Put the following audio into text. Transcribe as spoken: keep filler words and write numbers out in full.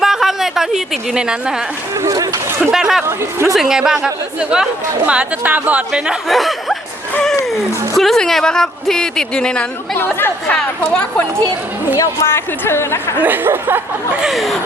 บ้างครับในตอนที่ติดอยู่ในนั้นนะฮะ คุณแป้งครับรู้สึกไงบ้างครับ รู้สึกว่าหมาจะตาบอดไปนะ คุณรู้สึกไงบ้างครับที่ติดอยู่ในนั้น ไม่รู้สึกค่ะ เพราะว่าคนที่หนีออกมาคือเธอนะคะ